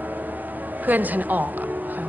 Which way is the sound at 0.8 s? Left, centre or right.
Right.